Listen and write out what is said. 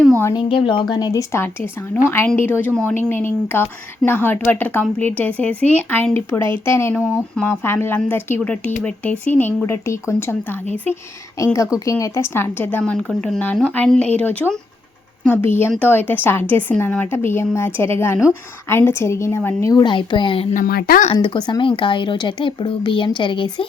మార్నింగే వ్లాగ్ అనేది స్టార్ట్ చేశాను. అండ్ ఈరోజు మార్నింగ్ నేను ఇంకా నా hot water complete చేసేసి, అండ్ ఇప్పుడైతే నేను మా ఫ్యామిలీ అందరికీ కూడా టీ పెట్టేసి, నేను కూడా టీ కొంచెం తాగేసి ఇంకా కుకింగ్ అయితే స్టార్ట్ చేద్దాం అనుకుంటున్నాను. అండ్ ఈరోజు బియ్యంతో అయితే స్టార్ట్ చేస్తున్నాను అనమాట. బియ్యం చెరిగాను అండ్ చెరిగినవన్నీ కూడా అయిపోయాయి అన్నమాట. అందుకోసమే ఇంకా ఈరోజు అయితే ఇప్పుడు బియ్యం చెరిగేసి.